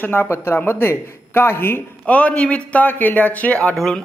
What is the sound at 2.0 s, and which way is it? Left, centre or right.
Speech, centre.